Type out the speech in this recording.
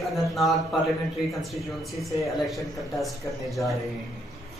Anantnag parliamentary constituency से election contest करने जा रहे हैं।